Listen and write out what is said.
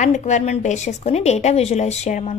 Requirement base చేసుకుని data visualise చేయడం.